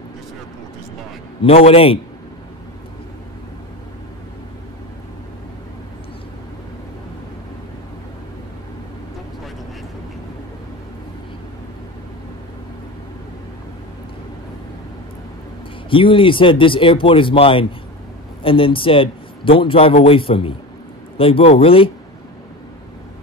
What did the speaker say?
This airport is mine. No, it ain't. Don't ride away from me. He really said this airport is mine and then said, don't drive away from me. Like, bro, really?